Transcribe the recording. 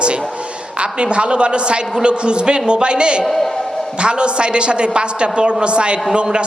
আপনি ভালো ভালো সাইটগুলো খুঁজবেন মোবাইলে, ভালো সাইটের সাথে 5টা পর্নো সাইট, নোংরা।